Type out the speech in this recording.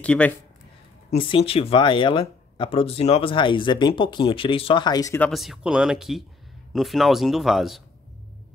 Aqui vai incentivar ela a produzir novas raízes. É bem pouquinho, eu tirei só a raiz que estava circulando aqui no finalzinho do vaso.